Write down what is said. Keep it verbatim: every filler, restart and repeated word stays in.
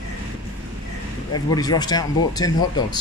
Everybody's rushed out and bought tinned hot dogs.